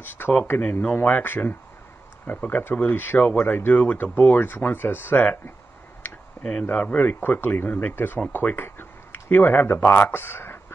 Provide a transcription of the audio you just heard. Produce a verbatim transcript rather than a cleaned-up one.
Talking and no action. I forgot to really show what I do with the boards once they're set. And uh, really quickly, I'm gonna make this one quick. Here I have the box.